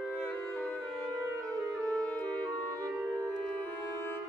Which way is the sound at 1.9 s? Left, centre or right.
Centre.